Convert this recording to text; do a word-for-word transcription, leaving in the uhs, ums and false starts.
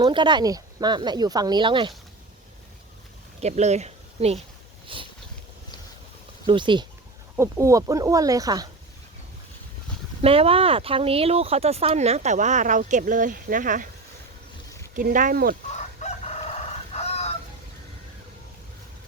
นู้นก็ได้นี่ มาแม่อยู่ฝั่งนี้แล้วไง เก็บเลย นี่ ดูสิ อวบอวบอ้วนๆเลยค่ะ แม้ว่าทางนี้ลูกเขาจะสั้นนะ แต่ว่าเราเก็บเลยนะคะ กินได้หมด